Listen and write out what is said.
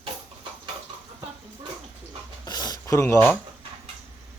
아빠 돈 벌러 갔지. 그런가?